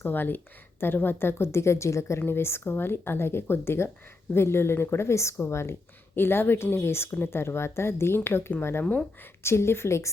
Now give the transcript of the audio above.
తర్వాత కొద్దిగా జీలకర్రని వేసుకోవాలి. అలాగే కొద్దిగా వెల్లుల్లిని కూడా వేసుకోవాలి. ఇలా వీటిని వేసుకున్న తర్వాత దీంట్లోకి మనము చిల్లీ ఫ్లేక్స్.